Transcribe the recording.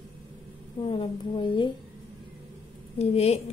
Voilà, vous voyez, il est.